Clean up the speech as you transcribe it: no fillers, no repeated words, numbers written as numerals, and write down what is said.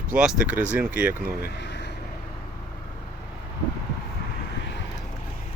Пластик, резинки як нові.